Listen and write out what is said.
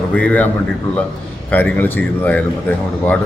Survive ചെയ്യാൻ വേണ്ടിയിട്ടുള്ള കാര്യങ്ങൾ ചെയ്യുന്നതായാലും അദ്ദേഹം ഒരുപാട്.